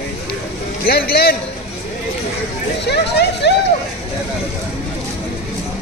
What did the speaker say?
Glenn, Glenn!